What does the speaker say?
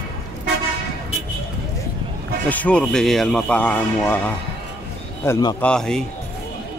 مشهور بالمطاعم والمقاهي.